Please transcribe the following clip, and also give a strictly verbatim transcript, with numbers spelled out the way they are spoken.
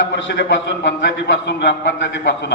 परिषदेपासून, पंचायतीपासून, ग्रामपंचायतीपासून.